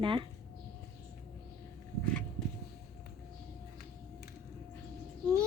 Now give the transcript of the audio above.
นะ